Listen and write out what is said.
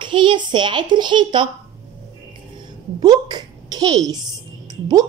هي ساعة الحيطة. Book case. Book.